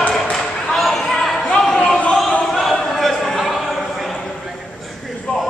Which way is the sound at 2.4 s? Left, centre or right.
Centre.